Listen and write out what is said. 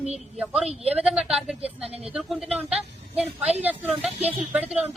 మీరు ఎవరు ఏ విధంగా టార్గెట్ చేసినా నేను ఎదుర్కొంటూనే ఉంటా, నేను ఫైల్ చేస్తూనే ఉంటా, కేసులు పెడుతూనే ఉంటా.